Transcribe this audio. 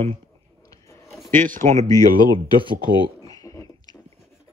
It's going to be a little difficult.